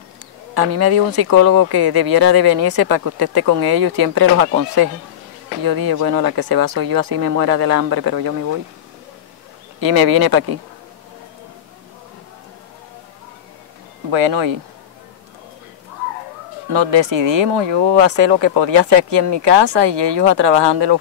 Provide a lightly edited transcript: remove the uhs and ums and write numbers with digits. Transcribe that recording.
A mí me dijo un psicólogo que debiera de venirse para que usted esté con ellos y siempre los aconseje. Y yo dije, bueno, la que se va soy yo, así me muera del hambre, pero yo me voy. Y me vine para aquí. Bueno, y nos decidimos, yo a hacer lo que podía hacer aquí en mi casa y ellos a trabajar de los